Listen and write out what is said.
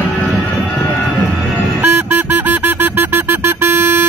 (no speech)